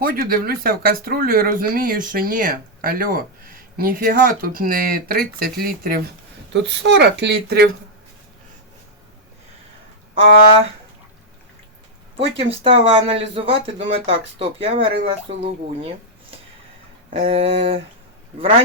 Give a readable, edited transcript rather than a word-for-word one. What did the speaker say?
Ходю, дивлюся в каструлю і розумію, що ні, альо, ніфіга, тут не 30 літрів, тут 40 літрів. А потім стала аналізувати, думаю, так, стоп, я варила сулугуні.